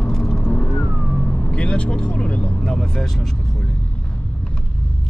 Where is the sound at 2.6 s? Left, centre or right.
Centre.